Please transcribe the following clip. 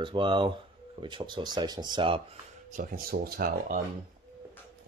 As well. Got my chop saw station set up so I can sort out.